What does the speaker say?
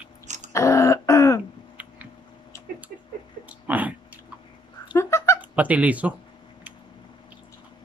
Pati liso.